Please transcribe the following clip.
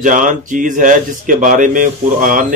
जान चीज़ है जिसके बारे में कुरान।